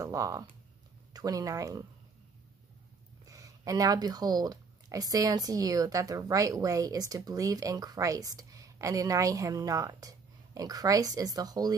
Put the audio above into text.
The law. 29. And now behold, I say unto you that the right way is to believe in Christ and deny him not. And Christ is the Holy